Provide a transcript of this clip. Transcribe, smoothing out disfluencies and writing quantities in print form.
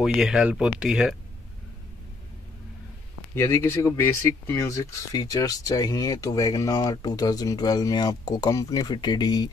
ये हेल्प होती है। यदि किसी को basic music features चाहिए तो वैगनआर 2012 में आपको कंपनी फिटेड ही।